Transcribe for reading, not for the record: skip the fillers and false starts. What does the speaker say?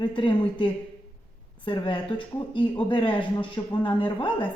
Притримуйте серветочку і обережно, щоб вона не рвалась.